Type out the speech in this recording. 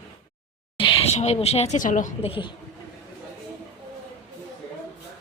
সবাই বসে আছে, চলো দেখি।